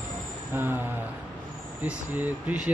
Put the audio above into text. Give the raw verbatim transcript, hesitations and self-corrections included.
Uh, this year, precious.